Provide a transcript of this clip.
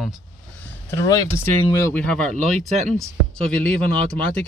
To the right of the steering wheel we have our light settings. So if you leave on automatic,